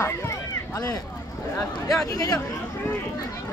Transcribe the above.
Vale. Ya, aquí que yo.